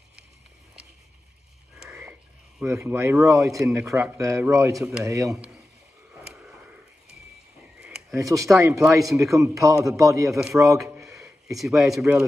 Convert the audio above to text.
Working way right in the crack there, right up the heel. And it'll stay in place and become part of the body of the frog. It is where it's a real